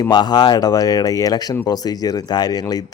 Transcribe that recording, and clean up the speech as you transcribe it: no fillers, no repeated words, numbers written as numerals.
ഈ മഹാ ഇടവകയുടെ ഇലക്ഷൻ പ്രൊസീജിയറും കാര്യങ്ങളും.